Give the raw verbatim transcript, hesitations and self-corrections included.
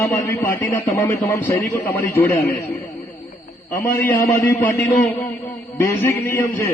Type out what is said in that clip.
આમ આદમી પાર્ટીના તમામે તમામ સૈનિકો તમારી જોડે આવ્યા છે. અમારી આમ આદમી પાર્ટીનો બેઝિક નિયમ છે.